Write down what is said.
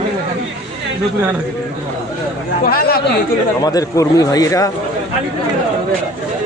আমাদের কর্মী ভাইয়েরা।